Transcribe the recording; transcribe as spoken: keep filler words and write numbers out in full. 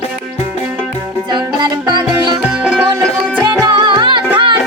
জংলার পাখি মন বুঝে না।